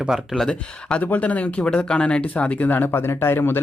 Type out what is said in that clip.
പറഞ്ഞിട്ടുള്ളത്. അതുപോലെ തന്നെ നിങ്ങൾക്ക് ഇവിടെ കാണാനായിട്ട് സാധിക്കുന്നതാണ് 18,000 മുതൽ.